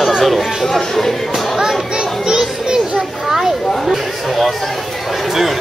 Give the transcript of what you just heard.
A little. These can jump high. It's so awesome. Dude,